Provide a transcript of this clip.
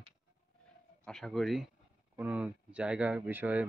আশা করি কোনো জায়গার বিষয়ে।